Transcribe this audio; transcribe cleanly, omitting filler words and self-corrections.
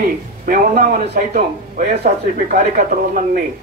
మేమున్నామని సైతం వైఎస్ఆర్సీపీ కార్యకర్తలందరినీ.